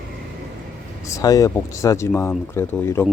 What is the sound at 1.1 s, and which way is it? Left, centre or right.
Speech, centre.